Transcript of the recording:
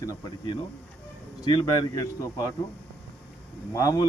అయినప్పటికీను steel బ్యారికేడ్స్తో పాటు మామూలు.